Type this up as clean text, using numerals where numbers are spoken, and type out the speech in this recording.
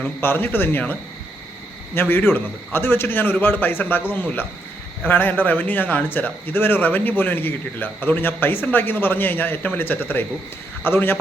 പറഞ്ഞിട്ട് തന്നെയാണ് ഞാൻ വീഡിയോ ഇടുന്നത്. അത് വെച്ചിട്ട് ഞാൻ ഒരുപാട് പൈസ ഉണ്ടാക്കുന്നൊന്നുമില്ല. വേണമെങ്കിൽ എന്റെ റവന്യൂ ഞാൻ കാണിച്ചു തരാം. ഇതുവരെ റവന്യൂ പോലും എനിക്ക് കിട്ടിയിട്ടില്ല. അതുകൊണ്ട് ഞാൻ പൈസ ഉണ്ടാക്കിയെന്ന് പറഞ്ഞു കഴിഞ്ഞാൽ ഏറ്റവും വലിയ ചെറ്റത്തരായി പോകും. അതുകൊണ്ട് ഞാൻ